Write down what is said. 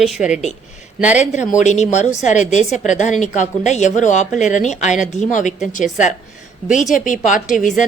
విశ్వేశ్వరరెడ్డి. నరేంద్ర మోడీని మరోసారి దేశ ప్రధానిని కాకుండా ఎవరూ ఆపలేరని ఆయన ధీమా వ్యక్తం చేశారు. BJP party vision.